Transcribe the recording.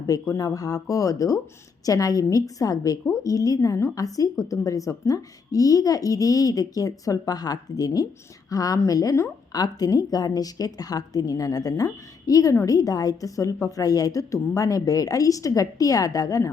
ಬೇಕು, ನಾವು ಹಾಕೋದು ಚೆನ್ನಾಗಿ ಮಿಕ್ಸ್ ಆಗಬೇಕು. ಇಲ್ಲಿ ನಾನು ಹಸಿ ಕೊತ್ತಂಬರಿ ಸೊಪ್ಪನ್ನ ಈಗ ಇದೇ ಇದಕ್ಕೆ ಸ್ವಲ್ಪ ಹಾಕ್ತಿದ್ದೀನಿ. ಆಮೇಲೆನೂ ಹಾಕ್ತೀನಿ, ಗಾರ್ನಿಷ್ಗೆ ಹಾಕ್ತೀನಿ ನಾನು ಅದನ್ನು. ಈಗ ನೋಡಿ ಇದಾಯಿತು, ಸ್ವಲ್ಪ ಫ್ರೈ ಆಯಿತು. ತುಂಬಾ ಬೇಡ, ಇಷ್ಟು ಗಟ್ಟಿ ಆದಾಗ ನಾವು.